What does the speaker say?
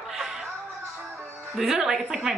These are like, it's like my